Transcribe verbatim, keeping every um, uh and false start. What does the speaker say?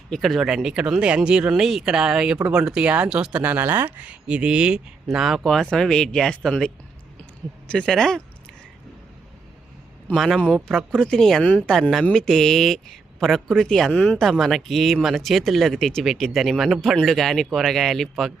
ఇక్కడ చూడండి, ఇక్కడ ఉంది అంజీరు ఉన్నాయి. ఇక్కడ ఎప్పుడు పండుతాయా అని చూస్తున్నాను. అలా ఇది నా కోసం వెయిట్ చేస్తుంది. చూసారా, మనము ప్రకృతిని ఎంత నమ్మితే ప్రకృతి అంత మనకి మన చేతుల్లోకి తెచ్చిపెట్టిద్దని. మన పండ్లు కానీ కూరగాయలు.